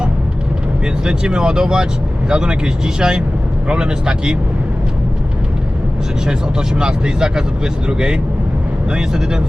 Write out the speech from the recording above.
Więc lecimy ładować. Załadunek jest dzisiaj. Problem jest taki, że dzisiaj jest od 18, zakaz do 22. No i niestety ten